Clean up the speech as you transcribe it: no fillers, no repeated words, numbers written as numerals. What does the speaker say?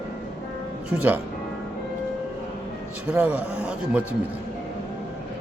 추자 철화가 아주 멋집니다.